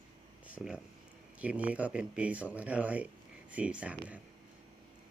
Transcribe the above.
สำหรับคลิปนี้ก็เป็นปี 2543 นะครับ